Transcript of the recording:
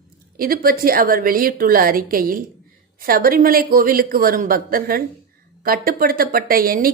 இது பற்றி அவர் வெளியிட்டுள்ள அறிக்கையில், சபரிமலை கோவிலுக்கு வரும் பக்தர்கள் கட்டுப்படுத்தப்பட்ட எண்ணிக்கை.